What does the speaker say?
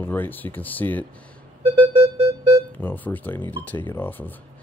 Right, so you can see it. Well, first I need to take it off of.